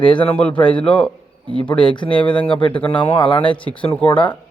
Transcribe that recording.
Reasonable ప్రైస్లో ఇప్పుడు ఎగ్స్ని ఏ విధంగా పెట్టుకున్నామో అలానే చిక్స్ను కూడా.